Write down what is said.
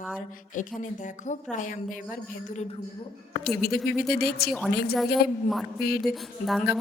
আর এখানে দেখো প্রায় আমরা এবার ভেতরে ঢুকবো। টিভিতে ফিভিতে দেখছি অনেক জায়গায় মারপিট, দাঙ্গা।